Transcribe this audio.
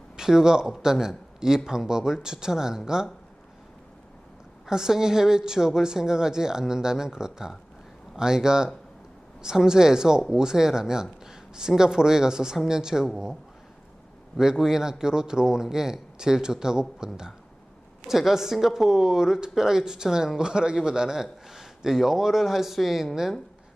필요가 없다면 이 방법을 추천하는가? 학생이 해외 취업을 생각하지 않는다면 그렇다. 아이가 3세에서 5세라면 싱가포르에 가서 3년 채우고 외국인 학교로 들어오는 게 제일 좋다고 본다. 제가 싱가포르를 특별하게 추천하는 거라기보다는 영어를 할 수 있는